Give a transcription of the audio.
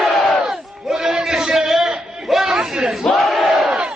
Bu dönüşlere var mısınız? Varız!